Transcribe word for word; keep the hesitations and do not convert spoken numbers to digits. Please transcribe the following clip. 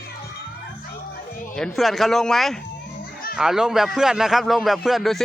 เห็นเพื่อนเขาลงไหม อ่าลงแบบเพื่อนนะครับ ลงแบบเพื่อนดูสิ